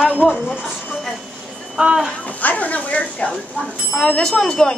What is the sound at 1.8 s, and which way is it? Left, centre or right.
Speech, centre.